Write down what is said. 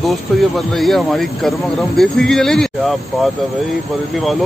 दोस्तों ये बन रही है हमारी गर्मा गर्म देसी की जलेबी। क्या बात है भाई बरेली वालों।